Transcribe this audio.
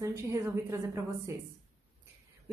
E resolvi trazer para vocês.